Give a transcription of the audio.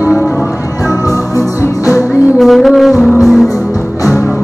Che ci di colore.